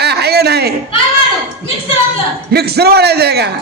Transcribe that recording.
आहे का नाही? काय वाढू मिक्सरातलं? मिक्सर वाढायचं आहे का?